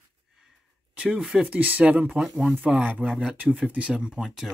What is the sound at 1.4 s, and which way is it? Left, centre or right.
Speech, right.